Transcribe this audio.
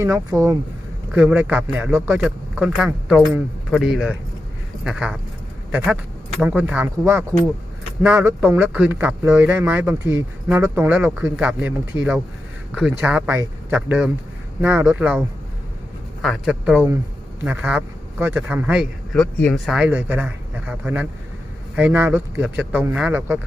น้องโฟมคืนอะไรกลับเนี่ยรถก็จะค่อนข้างตรงพอดีเลย นะครับ แต่ถ้าบางคนถามครูว่าครูหน้ารถตรงแล้วคืนกลับเลยได้ไหมบางทีหน้ารถตรงแล้วเราคืนกลับเนี่ยบางทีเรา คืนช้าไปจากเดิมหน้ารถเรา อาจจะตรงนะครับ ก็จะทำให้รถเอียงซ้ายเลยก็ได้นะครับ เพราะนั้น ให้หน้ารถเกือบจะตรงนะเราก็